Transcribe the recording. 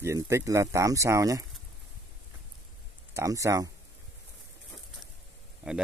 Diện tích là 8 sào nhé. 8 sào. Ở đây.